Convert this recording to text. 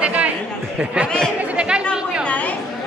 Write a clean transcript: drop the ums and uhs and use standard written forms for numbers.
Te cae. A ver, Que se te cae el niño. Buena, ¿eh?